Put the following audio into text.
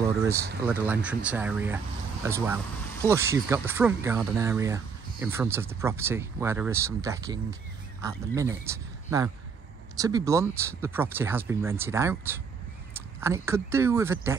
There is a little entrance area as well. Plus you've got the front garden area in front of the property where there is some decking at the minute. Now, to be blunt, the property has been rented out and it could do with a deck.